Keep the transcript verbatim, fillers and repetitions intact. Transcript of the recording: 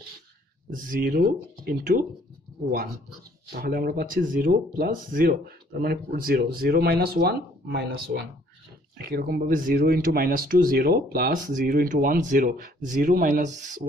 Zero into one, তাহলে আমরা পাচ্ছি zero plus zero, তার মানে zero, zero minus one minus one. একই রকমভাবে zero into minus two zero plus zero into one zero, zero minus.